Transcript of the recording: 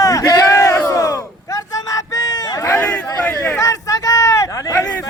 विजय असो. कर्जमाफी झालीच पाहिजे. सरसकट. झालीच.